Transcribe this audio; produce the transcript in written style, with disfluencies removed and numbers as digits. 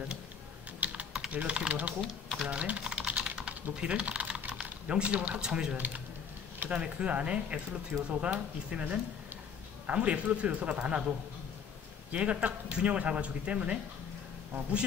Relative 하고 그 다음에 높이를 명시적으로 확 정해줘야 돼요. 그 다음에 그 안에 absolute 요소가 있으면은 아무리 absolute 요소가 많아도 얘가 딱 균형을 잡아주기 때문에 무시.